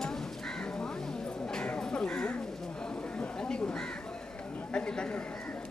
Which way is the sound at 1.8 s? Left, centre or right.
Centre.